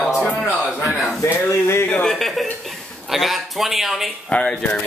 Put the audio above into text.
$200 right now. Barely legal. I got 20 on it. All right, Jeremy.